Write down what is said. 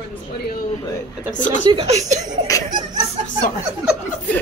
This audio, but I definitely got you guys. Sorry.